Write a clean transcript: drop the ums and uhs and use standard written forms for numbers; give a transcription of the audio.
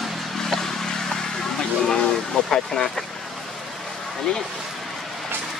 មកផែឆ្នាំនេះ។